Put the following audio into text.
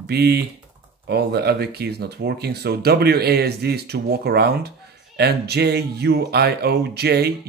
B, all the other keys not working. So WASD is to walk around, and J, U, I, O, J,